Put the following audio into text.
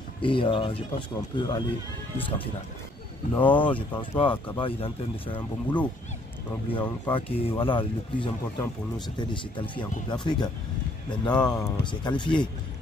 Et je pense qu'on peut aller jusqu'en finale. Non, je ne pense pas. Kaba, il est en train de faire un bon boulot. N'oublions pas que voilà, le plus important pour nous, c'était de se qualifier en Coupe d'Afrique. Maintenant, on s'est qualifié.